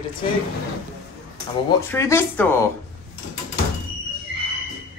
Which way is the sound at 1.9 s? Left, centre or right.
Centre.